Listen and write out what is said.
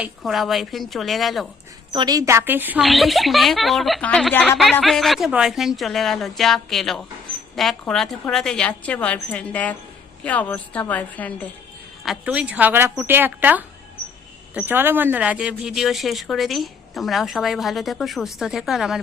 খোড়া বয়ফ্রেন্ড চলে গেল। তোর এই ডাকের সঙ্গে শুনে ওর কান জ্বালাপালা হয়ে গেছে, বয়ফ্রেন্ড চলে গেল, যা কেলো। দেখ খোড়াতে খোড়াতে যাচ্ছে বয়ফ্রেন্ড, দেখ কি অবস্থা বয়ফ্রেন্ডের। আর তুই ঝগড়া কুটে একটা। তো চলো বন্ধুরা, আজকের ভিডিও শেষ করে দিই। তোমরাও সবাই ভালো থেকো, সুস্থ থেকো, আর আমার।